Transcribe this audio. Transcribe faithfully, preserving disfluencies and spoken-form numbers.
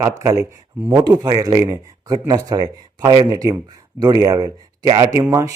તાત્કાલિક મોટું ફાયર લઈને ઘટના સ્થળે ફાયરની ટીમ દોડી આવેલ. તે આ ટીમમાં.